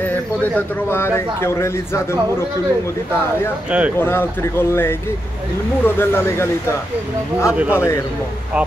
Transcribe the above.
Potete trovare che ho realizzato il muro più lungo d'Italia con altri colleghi, il muro della legalità a Palermo. A